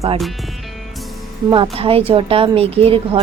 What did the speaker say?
বাড়ি। মাথায় জটা মেঘের ঘর।